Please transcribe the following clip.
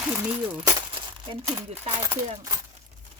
พิมพ์ไม่อยู่ แป้นพิมพ์อยู่ใต้เครื่อง